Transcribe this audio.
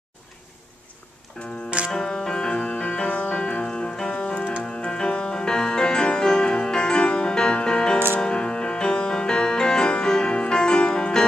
(no speech)